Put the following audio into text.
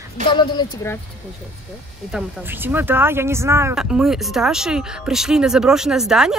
Там надо найти граффити, получается, да? И там, и там. Видимо, да, я не знаю. Мы с Дашей пришли на заброшенное здание.